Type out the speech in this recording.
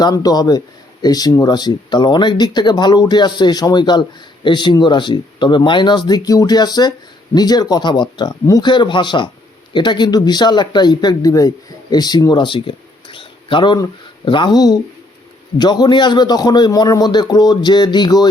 দুর্দান্ত হবে এই সিংহ রাশি। তাহলে অনেক দিক থেকে ভালো উঠে আসছে এই সময়কাল এই সিংহ রাশি। তবে মাইনাস দিক কি উঠে আসছে? নিজের কথাবার্তা, মুখের ভাষা, এটা কিন্তু বিশাল একটা ইফেক্ট দিবে এই সিংহ রাশিকে। কারণ রাহু যখনই আসবে তখন ওই মনের মধ্যে ক্রোধ, জেদ, ইগো।